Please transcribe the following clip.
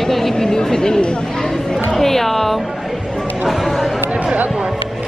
They're going to give you new shoes anyway. Hey you all. Put up more.